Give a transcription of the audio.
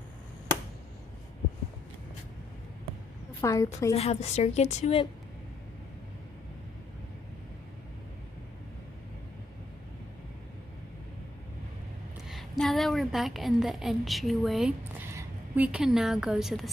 The fireplace have a circuit to it. Now that we're back in the entryway, we can now go to the